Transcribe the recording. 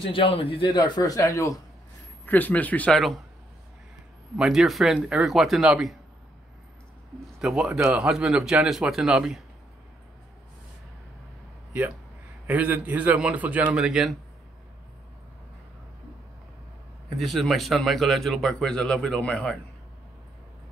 And gentlemen, he did our first annual Christmas recital. My dear friend Eric Watanabe, the husband of Janice Watanabe. Yeah. Here's a wonderful gentleman again. And this is my son, Michelangelo Barquez. I love with all my heart.